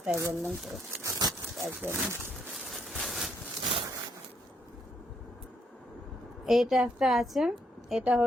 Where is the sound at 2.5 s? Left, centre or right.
Centre.